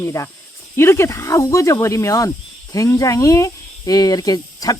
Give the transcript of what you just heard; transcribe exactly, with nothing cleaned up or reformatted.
이렇게 다 우거져 버리면 굉장히 예, 이렇게 잡,